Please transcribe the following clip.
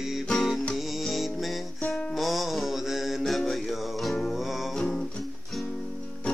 Baby, need me more than ever, yo.